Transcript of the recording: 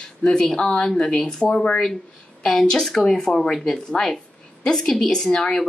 Moving on, moving forward, and just going forward with life. This could be a scenario.